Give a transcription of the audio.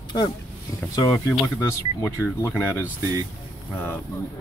Okay. So if you look at this, what you're looking at is the